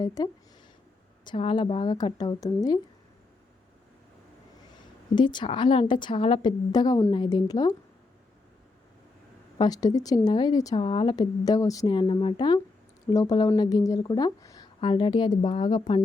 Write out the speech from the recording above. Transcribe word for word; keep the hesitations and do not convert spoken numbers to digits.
అయితే చాలా బాగా కట్ అవుతుంది. ఇది చాలా అంటే చాలా పెద్దగా ఉన్నాయి దీంట్లో. ఫస్ట్ది చిన్నగా, ఇది చాలా పెద్దగా వచ్చినాయి అన్నమాట. లోపల ఉన్న గింజలు కూడా ఆల్రెడీ అది బాగా పండు.